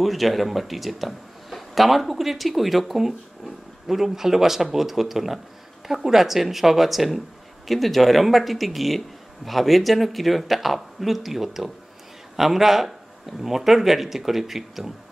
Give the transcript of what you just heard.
জয়রামবাটি যেতাম। কামারপুকুরে ঠিক ওই রকম ওরকম ভালোবাসা বোধ হতো না, ঠাকুর আছেন, সব আছেন, কিন্তু জয়রামবাটিতে গিয়ে ভাবের যেন কীরকম একটা আপ্লুতি হতো। আমরা মোটর গাড়িতে করে ফিরতাম।